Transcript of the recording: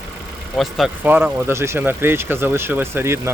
Ось так фара, о, навіть ще наклеєчка залишилася рідна.